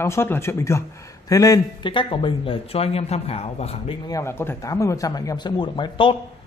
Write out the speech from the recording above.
Công suất là chuyện bình thường. Thế nên cái cách của mình để cho anh em tham khảo và khẳng định anh em là có thể 80% anh em sẽ mua được máy tốt.